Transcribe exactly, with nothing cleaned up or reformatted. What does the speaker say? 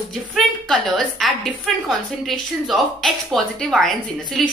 Different colors at different concentrations of H positive ions in a solution.